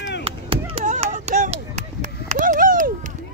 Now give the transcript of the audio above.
Go, go! Woohoo!